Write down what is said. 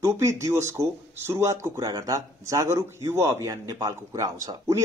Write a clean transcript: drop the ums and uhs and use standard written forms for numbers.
टोपी दिवसको सुरुवातको कुरा गर्दा जागरुक युवा अभियान नेपालको कुरा आउँछ।